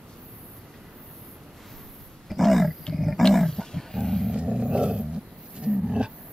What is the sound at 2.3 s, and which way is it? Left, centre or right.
Roaring cats, centre.